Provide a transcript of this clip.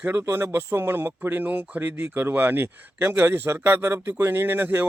ખેડૂતોને 200 મણ મગફળીનું ખરીદી કરવાની, કેમ કે હજી સરકાર તરફથી કોઈ નિર્ણય નથી આવ્યો.